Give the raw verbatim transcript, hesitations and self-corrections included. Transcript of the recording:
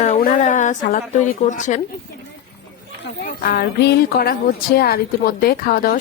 ওনারা সালাদ তৈরি করছেন আর গ্রিল করা হচ্ছে, আর ইতিমধ্যে খাওয়া দাওয়া।